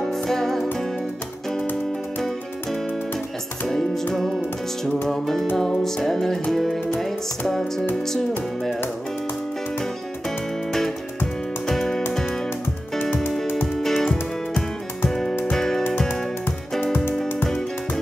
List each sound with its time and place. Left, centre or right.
0.0 s music: centre
2.1 s music: centre
11.6 s music: centre
13.0 s music: left
13.7 s music: centre
16.8 s music: left